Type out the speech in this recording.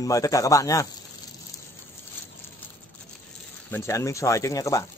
Mời tất cả các bạn nha. Mình sẽ ăn miếng xoài trước nha các bạn.